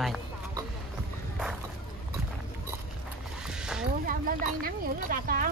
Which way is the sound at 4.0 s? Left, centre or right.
Right.